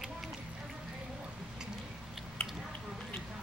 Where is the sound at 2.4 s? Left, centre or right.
Centre.